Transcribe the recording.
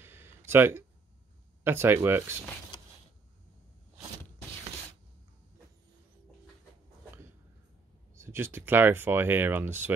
So that's how it works. So just to clarify here on the switch.